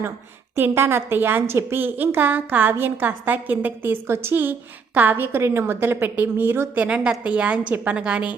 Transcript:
తింటానత్తయ్య అని చెప్పి ఇంకా కావ్యని కాస్త కిందకి తీసుకొచ్చి కావ్యకు రెండు ముద్దలు పెట్టి మీరు తినండి అత్తయ్య అని చెప్పనగానే.